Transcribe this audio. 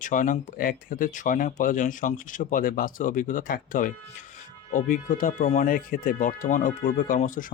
6 নং 1 থেকে 6 নং পদের জন্য সংশ্লিষ্ট পদে বাস্তব অভিজ্ঞতা থাকতে হবে। অভিজ্ঞতা প্রমাণের ক্ষেত্রে বর্তমান ও পূর্বে কর্মস্থ।